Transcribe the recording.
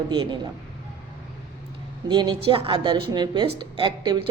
দিয়ে নিলাম। দিয়ে নিচ্ছি আদা রসুনের পেস্ট 1 টেবিল।